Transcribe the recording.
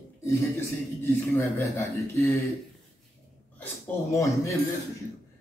Tem gente assim que diz que não é verdade, é que esse povo longe mesmo, né, seu Chico?